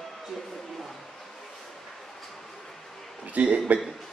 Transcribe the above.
ជាបិច ជាអីបិច។